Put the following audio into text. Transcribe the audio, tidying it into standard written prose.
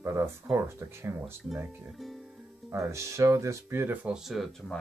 But of course the king was naked. I'll show this beautiful suit to my